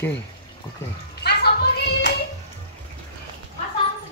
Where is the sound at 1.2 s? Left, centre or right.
Left.